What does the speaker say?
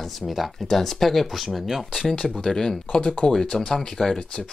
않습니다. 일단 스펙을 보시면요. 7인치 모델은 쿼드코어 1.3GHz